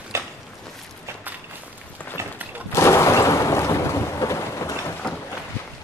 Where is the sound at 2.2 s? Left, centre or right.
Right.